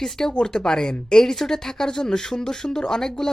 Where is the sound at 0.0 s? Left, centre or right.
Centre.